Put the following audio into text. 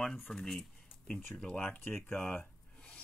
One from the Intergalactic.